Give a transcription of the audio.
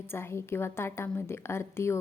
आहे किंवा ताटामध्ये आरती.